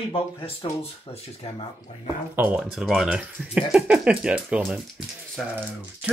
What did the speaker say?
Bolt pistols. Let's just get them out of the way now. Oh, what, into the Rhino? Yep. Yeah, go on then. So, 2.